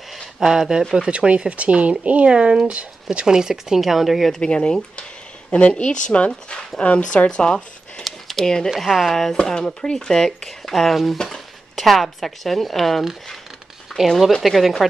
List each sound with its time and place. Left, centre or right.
0.4 s speech: centre; by 2.9 s right
3.1 s speech: centre
3.8 s a woman's voice: centre
4.3 s speech: left
7.2 s speech: left
8.0 s a sound: centre
8.6 s a woman's voice: centre
9.4 s speech: centre
14.0 s a woman's voice: centre